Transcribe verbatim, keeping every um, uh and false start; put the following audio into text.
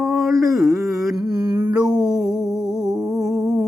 ลื่นลู